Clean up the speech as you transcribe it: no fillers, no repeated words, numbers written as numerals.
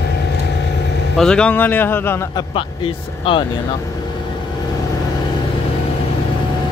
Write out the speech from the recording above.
我是刚刚列车长的112年了。